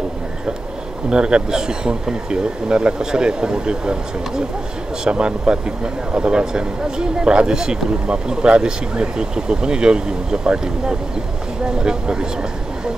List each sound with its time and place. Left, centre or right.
1.1 s a man's voice: right